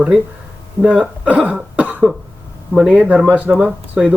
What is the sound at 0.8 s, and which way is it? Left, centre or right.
Speech, right.